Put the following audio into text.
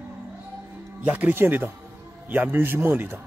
Il y a chrétien dedans, il y a musulman dedans.